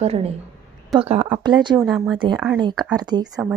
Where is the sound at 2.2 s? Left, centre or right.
Centre.